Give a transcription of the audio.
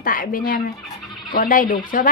Tại bên em có đầy đủ cho bác.